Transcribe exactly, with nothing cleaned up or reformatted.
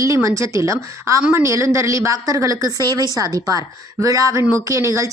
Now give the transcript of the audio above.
மஞ்சத்திலும் அம்மன் எழுந்தருளி பக்தர்களுக்கு சேவை சாதிப்பார். விழாவின் முக்கிய நிகழ்ச்சி.